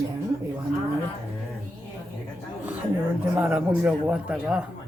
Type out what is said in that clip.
환율을 좀 알아보려고 왔다가.